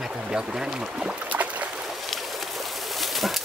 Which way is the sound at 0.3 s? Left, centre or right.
Centre.